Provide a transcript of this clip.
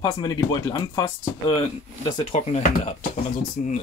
Passen, wenn ihr die Beutel anfasst, dass ihr trockene Hände habt. Und ansonsten